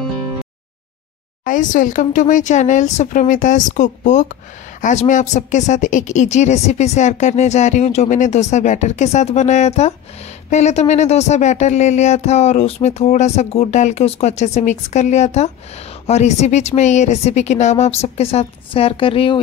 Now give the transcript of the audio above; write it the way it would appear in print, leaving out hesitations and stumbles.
Guys, welcome to my channel Supramita's cookbook. आज मैं आप सबके साथ एक easy recipe share करने जा रही हूँ जो मैंने डोसा बैटर के साथ बनाया था। पहले तो मैंने डोसा बैटर ले लिया था और उसमें थोड़ा सा गुड़ डाल के उसको अच्छे से मिक्स कर लिया था। और इसी बीच मैं ये रेसिपी के नाम आप सबके साथ शेयर कर रही हूँ।